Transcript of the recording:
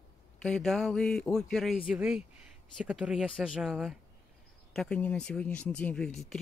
Тайдалы, Опера, Изивей, все, которые я сажала. Так они на сегодняшний день выглядят.